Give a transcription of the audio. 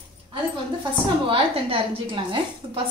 அதுக்கு வந்து ஃபஸ்ட் நம்ம வாழைத்தண்டை அரிஞ்சிக்கலாங்க. இப்போ.